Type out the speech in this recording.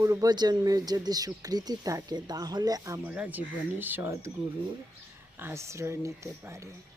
পূর্বজন্মের যদি স্বীকৃতি থাকে তাহলে আমরা জীবনে সদ্গুরুর আশ্রয় নিতে পারি।